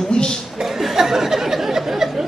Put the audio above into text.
Wish.